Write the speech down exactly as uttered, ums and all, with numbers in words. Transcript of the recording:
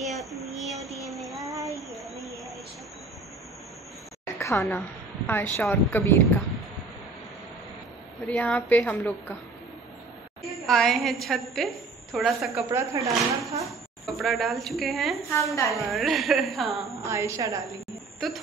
ये ये और ये मेरा है, ये और ये आयशा का। खाना आयशा और कबीर का, और यहाँ पे हम लोग का। आए हैं छत पे, थोड़ा सा कपड़ा था डालना था, कपड़ा डाल चुके हैं हम डाले। और हाँ आयशा डाली है। तो।